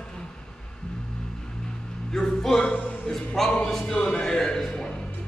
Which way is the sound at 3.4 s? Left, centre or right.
Centre.